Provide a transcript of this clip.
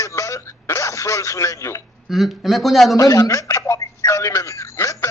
Bal, rafòl sou nèg yo. Men kounye a nou menm. Men pèp ayisyen an li menm, men pèp.